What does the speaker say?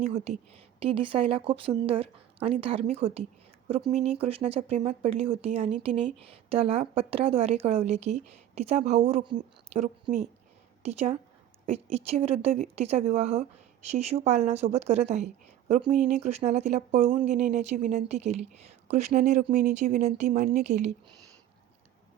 होती. ती दिसायला खूप सुंदर आणि धार्मिक होती. रुक्मिणी कृष्णाच्या प्रेमात पडली होती आणि तिने त्याला पत्राद्वारे कळवले की तिचा भाऊ रुक्मी तिच्या इच्छेविरुद्ध तिचा विवाह शिशुपालासोबत करत आहे. रुक्मिणीने कृष्णाला तिला पळवून नेण्याची विनंती केली. कृष्णाने रुक्मिणीची विनंती मान्य केली.